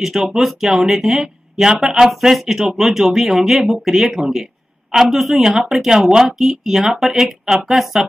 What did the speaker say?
Stop loss क्या होने थे, यहाँ पर अब fresh stop loss जो भी होंगे वो क्रिएट होंगे। अब दोस्तों यहाँ पर क्या हुआ कि यहाँ पर एक आपका